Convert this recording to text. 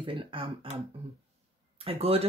A good.